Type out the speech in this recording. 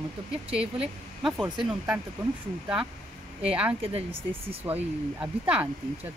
Molto piacevole, ma forse non tanto conosciuta e anche dagli stessi suoi abitanti. In certo